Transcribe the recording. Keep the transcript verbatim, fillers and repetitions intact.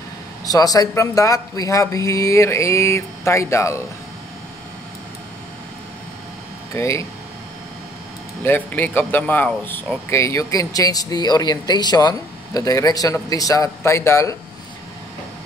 So aside from that, we have here a tidal. Okay. Left click of the mouse. Okay, you can change the orientation, the direction of this uh, tidal.